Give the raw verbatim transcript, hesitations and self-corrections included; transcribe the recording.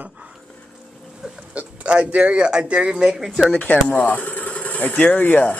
I dare you, I dare you make me turn the camera off. I dare you.